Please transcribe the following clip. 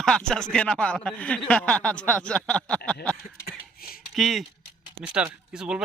আচ্ছা, কেনা মাল। আচ্ছা আচ্ছা, কি মিস্টার কিছু বলবেন?